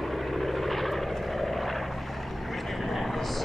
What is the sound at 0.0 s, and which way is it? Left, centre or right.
Vehicle, centre.